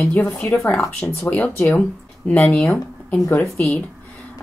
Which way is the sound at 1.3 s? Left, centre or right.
Left.